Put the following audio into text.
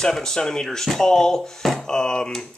Centimeters tall.